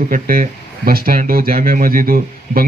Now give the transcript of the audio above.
ಕಟ್ಟೆ, bus stand, Jamia ಮಸ್ಜಿದು.